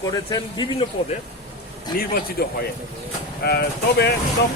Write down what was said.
করেছেন, বিভিন্ন পদে নির্বাচিত হয়। তবে।